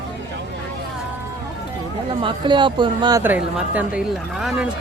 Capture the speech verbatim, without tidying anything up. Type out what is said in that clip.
ಇದೆಲ್ಲ ಮಕ್ಕಳ ಆಪರ್ ಮಾತ್ರ ಇಲ್ಲ, ಮತ್ತೆಂತ ಇಲ್ಲ. ನಾನು.